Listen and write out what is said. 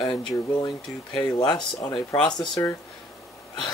And you're willing to pay less on a processor,